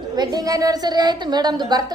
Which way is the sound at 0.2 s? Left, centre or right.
Centre.